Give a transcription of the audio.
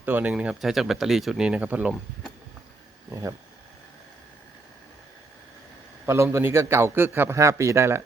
ตัวหนึ่งนะครับใช้จากแบตเตอรี่ชุดนี้นะครับพัดลม นี่ครับ พัดลมตัวนี้ก็เก่ากึกครับ5 ปีได้แล้ว